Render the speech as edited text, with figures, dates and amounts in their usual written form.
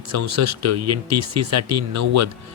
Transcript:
64, NTCसाठी 90.